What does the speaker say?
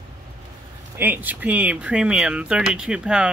HP Premium 32-pound